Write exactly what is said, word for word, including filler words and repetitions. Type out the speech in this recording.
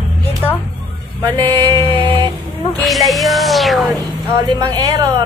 Dito. Mali. Kilay yun. O, limang error.